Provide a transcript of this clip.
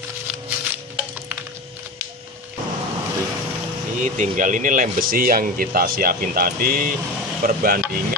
Ini tinggal ini lem besi yang kita siapin tadi, perbandingan.